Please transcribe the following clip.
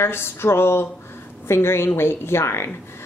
Stroll fingering weight yarn.